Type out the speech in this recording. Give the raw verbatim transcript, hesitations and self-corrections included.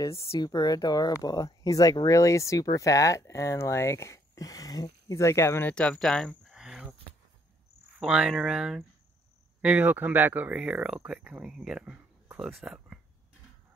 Is super adorable. He's like really super fat and like he's like having a tough time flying around. Maybe he'll come back over here real quick and we can get him close up.